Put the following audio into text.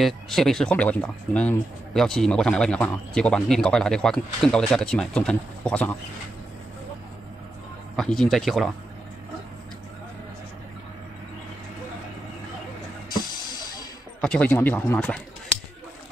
设备是换不了外屏的啊，你们不要去某宝上买外屏来换啊，结果把内屏搞坏了，还得花更高的价格去买总成，不划算啊！啊，已经在贴合了啊。好，贴合已经完毕了，我们拿出来。